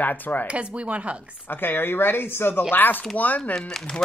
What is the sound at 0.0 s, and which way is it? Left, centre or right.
Speech, left.